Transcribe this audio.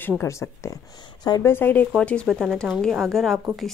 कर सकते हैं। Side by side एक और चीज़ बताना चाहूँगी, अगर आपको किसी